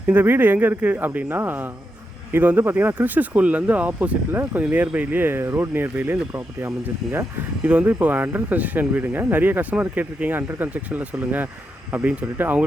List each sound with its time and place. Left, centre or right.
0.1 s speech: right
4.3 s speech: right
4.7 s speech: right
6.3 s speech: right
7.6 s speech: right
7.9 s speech: right